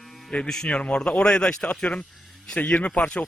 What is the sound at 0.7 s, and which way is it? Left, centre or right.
A man's voice, left.